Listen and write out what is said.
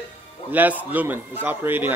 Less lumen. It's operating.